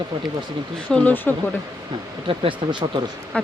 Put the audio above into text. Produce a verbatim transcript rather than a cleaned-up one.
Forty percent কিন্তু ষোলোশো করে। হ্যাঁ, এটা প্রাইস থাকবে সতেরোশো।